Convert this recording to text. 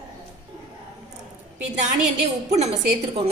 இப்போ இந்த ஆனியன்லேயே உப்பு நம்ம சேர்த்துருக்கோங்க.